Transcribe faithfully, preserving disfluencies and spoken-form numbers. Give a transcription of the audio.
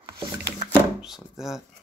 Just like that.